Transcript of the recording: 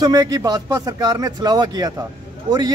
समय की भाजपा सरकार ने छलावा किया था और ये।